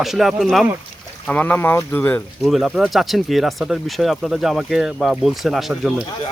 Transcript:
আসলে আপনার নাম? আমার নাম মাহমুদ রুবেল। রুবেল, আপনারা চাচ্ছেন কি এই রাস্তাটার বিষয়ে আপনারা যে আমাকে বা বলছেন আসার জন্য?